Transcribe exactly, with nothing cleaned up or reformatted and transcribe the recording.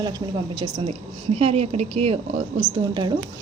లక్ష్మిని పంపించేస్తుంది. విహారీ అక్కడికి వస్తూ ఉంటాడు.